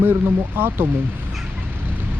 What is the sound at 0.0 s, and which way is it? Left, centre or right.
Speech, right.